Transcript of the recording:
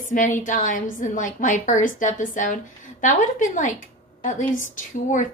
Many times in like my first episode. That would have been like at least 2 or